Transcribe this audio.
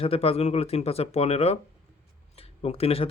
সাথে 5 গুণ করলে 3 5 15 এবং 3-এর সাথে।